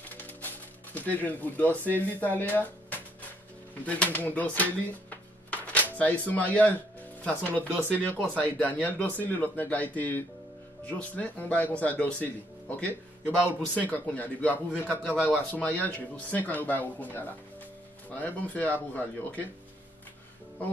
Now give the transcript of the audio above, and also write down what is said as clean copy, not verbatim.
Nou te jwenn pou Dorcely talè a. Nou te jwenn pou yon Dorcely. Sa e sou maryaj. Sa son lòt Dorcely ankò. Sa e Daniel Dorcely. Lòt nèg la e te Jocelyn. On bagay konsa Dorcely. Ok. Yo ba ou l pou 5 an kounya. Depi yo apwouve kat travay ou a sou maryaj, se pou 5 an yo ba ou l kounya la. Alright, bon m fè approval yo, ok.